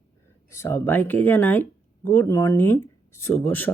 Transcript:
সবাইকে জানাই good morning, শুভ।